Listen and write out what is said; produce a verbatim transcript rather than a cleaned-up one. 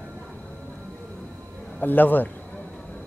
A lover.